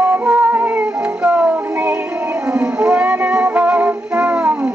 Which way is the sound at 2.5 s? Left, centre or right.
Centre.